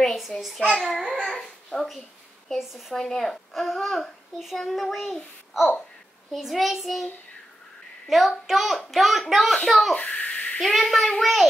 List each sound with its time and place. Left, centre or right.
0.0 s child singing: centre
0.4 s a child's voice: centre
1.3 s babbling: centre
2.6 s a child's voice: centre
3.0 s a child's voice: centre
8.1 s a child's voice: centre
9.9 s a sound: left
10.8 s a child's voice: centre